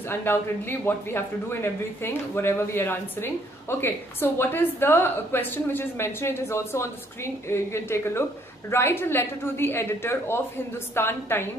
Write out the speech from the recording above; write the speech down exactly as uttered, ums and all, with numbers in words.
Undoubtedly what we have to do in everything, whatever we are answering. Okay, so what is the question which is mentioned? It is also on the screen. You can take a look. Write a letter to the editor of Hindustan Times.